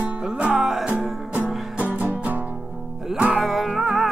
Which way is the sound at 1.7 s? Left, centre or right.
Right.